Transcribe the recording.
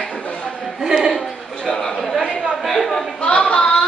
美味しかった。バイバイ。